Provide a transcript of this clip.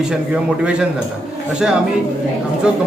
किंवा मोटिवेशन जाता. अशें आमी आमचो.